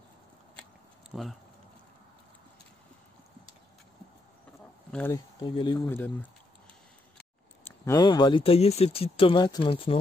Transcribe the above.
Voilà. Allez, régalez-vous, mesdames. Bon, on va aller tailler ces petites tomates maintenant.